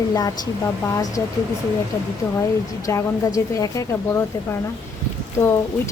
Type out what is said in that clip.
লাঠি বা বাঁশ জাতীয় কিছু একটা দিতে হয়। এই ড্রাগন গাছ যেহেতু একা একা বড় হতে পারে না, তো ওইটা।